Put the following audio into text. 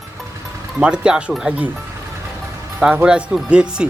মাটিতে আসুক হাগি, তারপরে আজকে দেখছি।